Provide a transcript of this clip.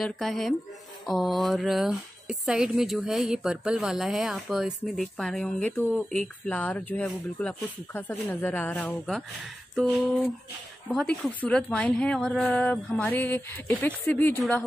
Colour का है और इस साइड में जो है ये पर्पल वाला है। आप इसमें देख पा रहे होंगे तो एक फ्लावर जो है वो बिल्कुल आपको सूखा सा भी नज़र आ रहा होगा। तो बहुत ही खूबसूरत वाइन है और हमारे एपेक्स से भी जुड़ा।